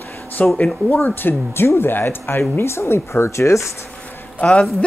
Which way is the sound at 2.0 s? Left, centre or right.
Left.